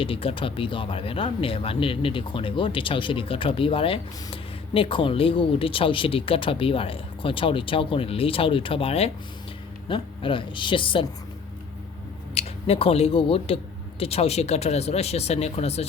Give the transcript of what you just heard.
တွေကတ်ထွက်ပြီးသွားပါတယ်ဗျာနော်။နေမှာ2 2တွေခွန်တွေကို168တွေကတ်ထွက်ပေးပါတယ်။2ခွန်4ကို168တွေကတ်ထွက်ပေးပါတယ်။ခွန်6တွေ6ခွန်တွေ4 6တွေထွက်ပါတယ်နော်။အဲ့တော့80 2ခွန်4ကို168ကတ်ထွက်တယ်ဆိုတော့80 86။